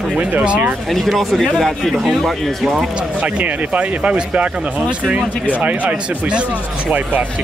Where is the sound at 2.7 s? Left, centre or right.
Right.